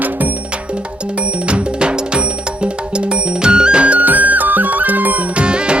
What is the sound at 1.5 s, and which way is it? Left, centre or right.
Music, right.